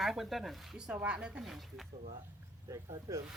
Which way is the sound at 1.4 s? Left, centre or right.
Centre.